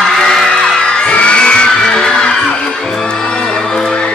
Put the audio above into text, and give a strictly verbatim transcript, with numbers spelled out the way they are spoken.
เธอเป็นคนที่คอย